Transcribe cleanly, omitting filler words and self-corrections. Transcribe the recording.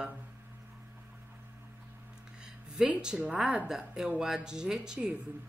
Ventilada é o adjetivo.